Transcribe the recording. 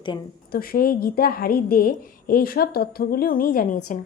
তো সেই গীতা হারি দে এই সব তথ্যগুলি উনিই জানিয়েছেন।